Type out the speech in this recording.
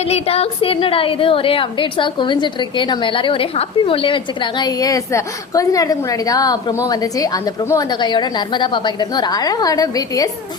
Tax. என்னடா இது, ஒரே அப்டேட்ஸாக குவிஞ்சிட்டு இருக்கே, நம்ம எல்லாரையும் ஒரே ஹாப்பி மோட்லேயே வச்சுக்கிறாங்க. எஸ், கொஞ்ச நேரத்துக்கு முன்னாடி தான் ப்ரொமோ வந்துச்சு. அந்த ப்ரொமோ வந்த கையோட நர்மதா பாப்பா கிட்ட இருந்து ஒரு அழகான பிடிஎஸ்.